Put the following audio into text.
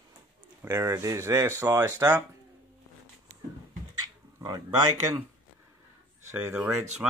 There it is there, sliced up like bacon. See the red smoke.